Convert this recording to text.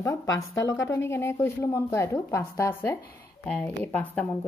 পাঁচটা লগাটো আমি কেনেকৈ কৰিছিলোঁ মন কৰা, এইটো পাঁচটা আছে, এই পাঁচটা মন।